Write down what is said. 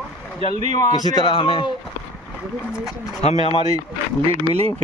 जल्दी वहाँ किसी तरह हमें हमारी लीड मिली।